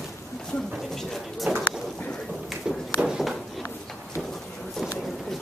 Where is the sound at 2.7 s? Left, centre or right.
Centre.